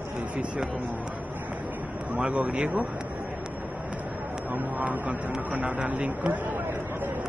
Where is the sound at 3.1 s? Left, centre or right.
Right.